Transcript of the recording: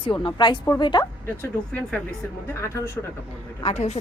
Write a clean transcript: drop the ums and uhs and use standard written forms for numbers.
ওড়না। প্রাইস পড়বে এটা? এটা হচ্ছে ডোফিয়ান ফ্যাব্রিক্সের মধ্যে 1800 টাকা পড়বে এটা। 1800।